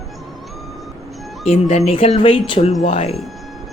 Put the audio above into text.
இந்த நிகழ்வை சொல்வாய்.